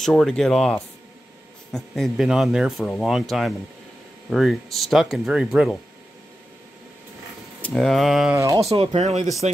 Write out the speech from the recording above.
Chore to get off. It'd been on there for a long time and very stuck and very brittle. Also, apparently this thing